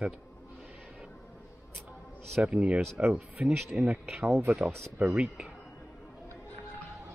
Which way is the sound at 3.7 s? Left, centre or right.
Right.